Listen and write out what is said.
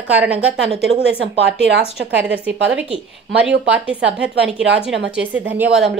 కారణంగా తాను తెలుగుదేశం పార్టీ రాష్ట్ర కార్యదర్శి పదవికి మరియు పార్టీ సభ్యత్వానికి రాజీనామా చేసి ధన్యవాదములు.